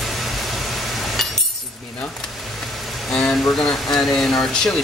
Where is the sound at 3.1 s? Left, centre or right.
Centre.